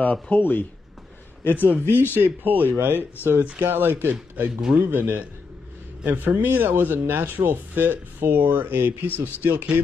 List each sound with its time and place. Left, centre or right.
0.0 s a man's voice: left
2.1 s speech: right